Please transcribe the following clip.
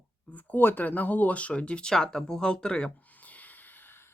Вкотре наголошую, дівчата, бухгалтери.